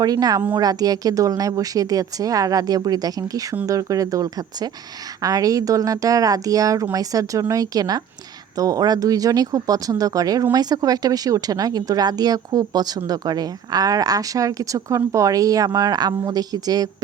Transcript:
না আম্মু রাদিয়াকে দোলনায় বসিয়ে দিয়েছে, আর রাদিয়া বুড়ি দেখেন কি সুন্দর করে দোল খাচ্ছে। আর এই দোলনাটা রাদিয়া রুমাইসার জন্যই কেনা, তো ওরা দুইজনই খুব পছন্দ করে। রুমাইসা খুব একটা বেশি ওঠে না, কিন্তু রাদিয়া খুব পছন্দ করে। আর আসার কিছুক্ষণ পরেই আমার আম্মু দেখি যে